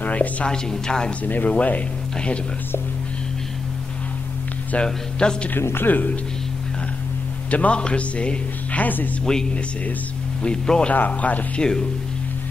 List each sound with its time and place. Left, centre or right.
0.0 s a woman's voice: left
0.5 s speech: centre
1.2 s speech: left
4.7 s speech: centre
5.6 s speech: left
5.9 s speech: left
7.5 s speech: left
8.8 s speech: left
9.2 s speech: centre
11.0 s speech: left